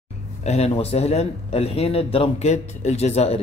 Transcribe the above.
أهلا وسهلا. الحين ال drum kit الجزائري.